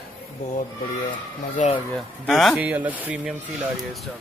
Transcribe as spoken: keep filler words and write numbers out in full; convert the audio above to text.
बहुत बढ़िया, मज़ा आ गया। देख के ही अलग प्रीमियम फील आ रही है इस।